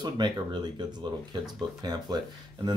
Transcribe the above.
Would make a really good little kids book pamphlet. And then